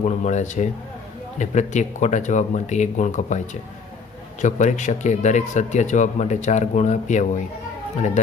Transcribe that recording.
ગુણ મળે છે અને પ્રત્યેક ખોટા જવાબ માટે એક ગુણ કપાય છે. જો પરીક્ષકે દરેક સત્ય જવાબ માટે 4 ગુણ આપ્યા હોય અને